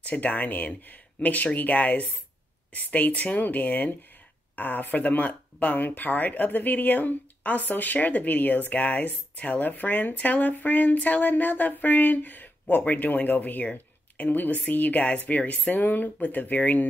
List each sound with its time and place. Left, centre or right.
0.0 s speech: left